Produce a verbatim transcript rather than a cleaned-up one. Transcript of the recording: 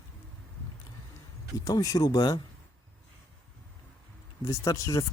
I tą śrubę wystarczy, że